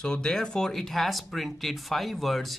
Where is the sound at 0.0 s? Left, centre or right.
Centre.